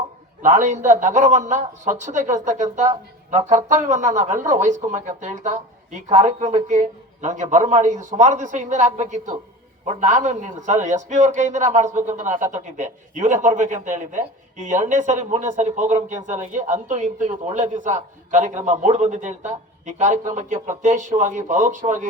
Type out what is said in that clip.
ನಾಳೆಯಿಂದ ನಗರವನ್ನ ಸ್ವಚ್ಛತೆಗೊಳಿಸ್ತಕ್ಕಂಥ ನಾವು ಕರ್ತವ್ಯವನ್ನ ನಾವೆಲ್ಲರೂ ವಹಿಸ್ಕೊಬೇಕಂತ ಹೇಳ್ತಾ, ಈ ಕಾರ್ಯಕ್ರಮಕ್ಕೆ ನಮಗೆ ಬರಮಾಡಿ, ಇದು ಸುಮಾರು ದಿವಸ ಹಿಂದೆ ಆಗ್ಬೇಕಿತ್ತು. ಬಟ್ ನಾನು sir SP ಅವ್ರ ಕೈಯಿಂದ ನಾ ಮಾಡಿಸ್ಬೇಕು ಅಂತ ನಾನು ಹಠ ತೊಟ್ಟಿದ್ದೆ, ಇವರೇ ಬರ್ಬೇಕಂತ ಹೇಳಿದ್ದೆ. ಇದು ಎರಡನೇ ಸರಿ, ಮೂರನೇ ಸರಿ ಪ್ರೋಗ್ರಾಮ್ ಕ್ಯಾನ್ಸಲ್ ಆಗಿ ಅಂತೂ ಇಂತೂ ಇವತ್ತು ಒಳ್ಳೆ ದಿವಸ ಕಾರ್ಯಕ್ರಮ ಮೂಡ್ ಬಂದಿದೆ ಹೇಳ್ತಾ, ಈ ಕಾರ್ಯಕ್ರಮಕ್ಕೆ ಪ್ರತ್ಯಕ್ಷವಾಗಿ ಪರೋಕ್ಷವಾಗಿ.